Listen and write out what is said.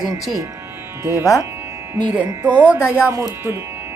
దేవా, మీరెంతో దయామూర్తులు.